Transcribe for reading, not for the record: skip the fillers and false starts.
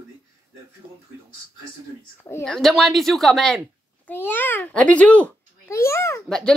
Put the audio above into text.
La plus grande prudence reste de mise. Donne-moi un bisou quand même. Rien. Un bisou. Rien. Bah,